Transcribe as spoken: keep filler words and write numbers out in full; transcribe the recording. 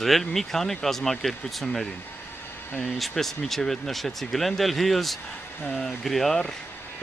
Մի քանի կազմակերպություններին, ինչպես մինչև այդ նշեցի, Glendale Hills, Greer։